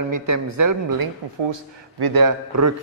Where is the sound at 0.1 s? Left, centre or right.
Right.